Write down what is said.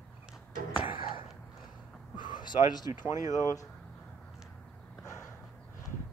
So I just do 20 of those.